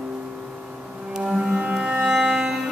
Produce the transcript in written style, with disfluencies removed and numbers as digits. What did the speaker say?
(no speech)